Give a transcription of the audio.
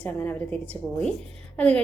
അങ്ങനെ അവർ തിരിച്ചു പോയി. അത്.